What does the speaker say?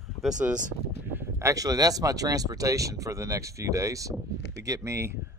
This is actually, that's my transportation for the next few days to get me.